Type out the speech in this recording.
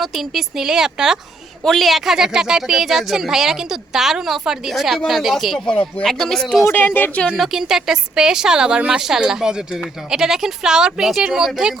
3 piece নিলেই আপনারা only 1000 টাকায় পেয়ে যাচ্ছেন। ভাইয়ারা কিন্তু দারুণ অফার দিচ্ছে আপনাদেরকে, একদম স্টুডেন্টদের জন্য কিন্তু একটা স্পেশাল আবার মাশাআল্লাহ। বাজেটের এটা। এটা দেখেন ফ্লাওয়ার প্রিন্টের মধ্যে।